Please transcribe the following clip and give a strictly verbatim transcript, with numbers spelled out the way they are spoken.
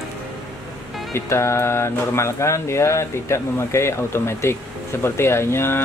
Kita normalkan, dia tidak memakai automatic seperti hanya.